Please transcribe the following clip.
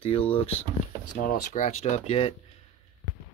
Steel looks. It's not all scratched up yet.